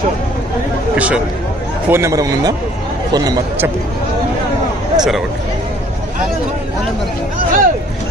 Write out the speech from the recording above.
Kishore. Phone number ఏమైనా ఉందా? Phone number చెప్పు. సరే, ఓకే.